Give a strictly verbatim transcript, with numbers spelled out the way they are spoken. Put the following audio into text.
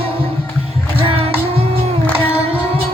Ram Ram.